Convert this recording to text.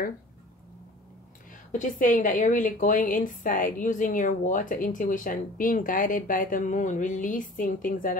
Which is saying that you're really going inside, using your water intuition, being guided by the moon, releasing things that